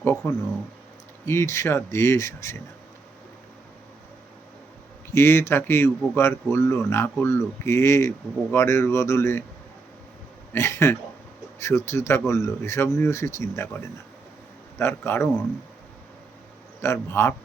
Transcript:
কখনো ঈর্ষা দ্বেষ আসে না। কে তাকে উপকার করলো না করলো, কে উপকারের বদলে শত্রুতা করলো, এসব নিয়েও সে চিন্তা করে না। তার কারণ তার ভাব।